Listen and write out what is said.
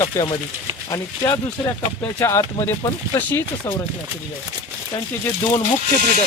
कप्प्यामध्ये आणि त्या दुसऱ्या कप्प्याच्या आतमध्ये पण तशीच संरचना केलेली आहे. त्यांचे जे दोन मुख्य ब्रीडर.